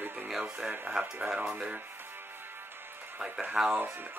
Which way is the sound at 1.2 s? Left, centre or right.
Centre.